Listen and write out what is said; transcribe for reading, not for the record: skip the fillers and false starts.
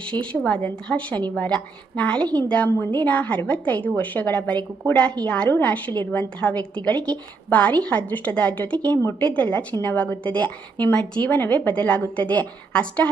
ವಿಶೇಷವಾದಂತಹ ಶನಿವಾರ. ನಾಳೆಯಿಂದ ಮುಂದಿನ 65 ವರ್ಷಗಳವರೆಗೂ ಕೂಡ ಈ ಆರು ರಾಶಿಯಲ್ಲಿರುವಂತಹ ವ್ಯಕ್ತಿಗಳಿಗೆ ಭಾರಿ ಅದೃಷ್ಟದ ಜೊತೆಗೆ ಮುಟ್ಟಿದ್ದೆಲ್ಲ ಚಿನ್ನವಾಗುತ್ತದೆ. ನಿಮ್ಮ ಜೀವನವೇ ಬದಲಾಗುತ್ತದೆ. ಅಷ್ಟ.